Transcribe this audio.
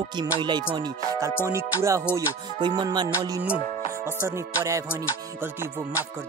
कि मैलाई पनि। काल्पनिक कुरा हो यो, कोही मनमा नलिनु, असर नै पर्यायो भने गल्ती भो माफ।